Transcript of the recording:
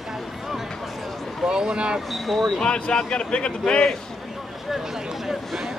Ball went out at 40. Come on, South, got to pick up the pace.